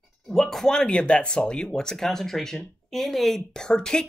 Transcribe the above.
What quantity of that solute, what's the concentration, in a particular